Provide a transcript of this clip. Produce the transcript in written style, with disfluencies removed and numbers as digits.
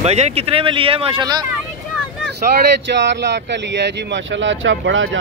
भाईजान कितने में लिया है माशाल्लाह? 4.5 लाख का लिया है जी माशाल्लाह। अच्छा बड़ा।